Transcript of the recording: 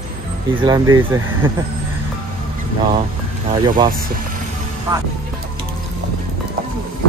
Islandese. No, no, io passo.